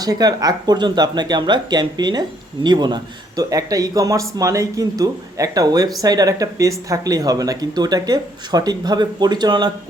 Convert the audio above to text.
শেখার আগ পর্যন্ত আপনাকে আমরা ক্যাম্পেইনে নিব না। তো একটা ই-কমার্স মানেই কিন্তু একটা ওয়েবসাইট আর একটা পেজ থাকলেই হবে না, কিন্তু ওটাকে সঠিকভাবে পরিচালনা।